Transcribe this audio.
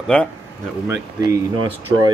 That will make the nice dry